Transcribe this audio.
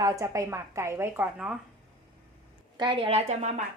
เราจะไปหมักไก่ไว้ก่อนเนาะ ก็เดี๋ยวเราจะมาหมัก